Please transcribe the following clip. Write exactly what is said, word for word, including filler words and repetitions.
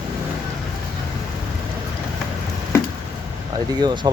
আর এদিকে সবাই।